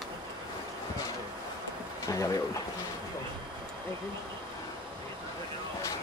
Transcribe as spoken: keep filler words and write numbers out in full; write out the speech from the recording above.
Ah, ya veo uno.